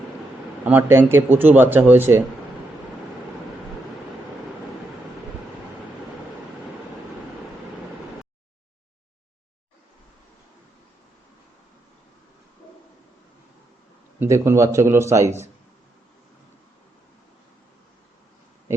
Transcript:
আমার ট্যাঙ্কে প্রচুর বাচ্চা হয়েছে। দেখুন বাচ্চাগুলোর সাইজ।